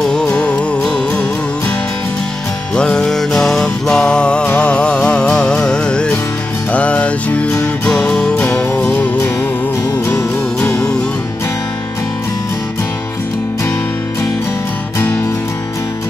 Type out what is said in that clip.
Learn of life as you grow old.